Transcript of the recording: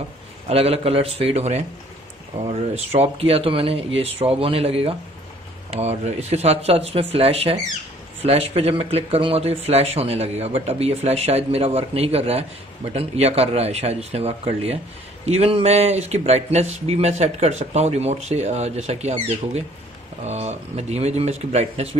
अलग अलग colours fade हो रहे हैं। और स्ट्रॉब किया तो मैंने, ये स्ट्रॉब होने लगेगा। और इसके साथ साथ इसमें फ्लैश है, फ्लैश पे जब मैं क्लिक करूँगा तो ये फ्लैश होने लगेगा। बट अभी ये फ्लैश शायद मेरा वर्क नहीं कर रहा है बटन, या कर रहा है शायद, इसने वर्क कर लिया है। इवन मैं इसकी ब्राइटनेस भी मैं सेट कर सकता हूँ रिमोट से, जैसा कि आप देखोगे। मैं धीमे धीमे इसकी ब्राइटनेस भी